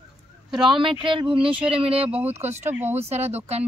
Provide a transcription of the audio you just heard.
ର ମେଟେରିଆଲ ଭୁବନେଶ୍ୱରରେ ମିଳିବା ବହୁତ କଷ୍ଟ, ବହୁତ ସାରା ଦୋକାନ।